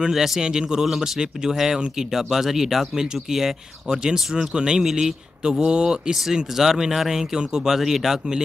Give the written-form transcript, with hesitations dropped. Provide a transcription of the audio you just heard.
ऐसे हैं जिनको roll number slip जो है उनकी बाज़रिए डाक मिल चुकी है और जिन स्टूडेंट्स को नहीं मिली तो वो इस इंतज़ार में ना रहें कि उनको बाज़रिए डाक मिले।